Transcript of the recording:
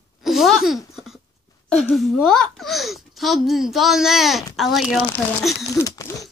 What? What? Something's on there. I'll let you off for that.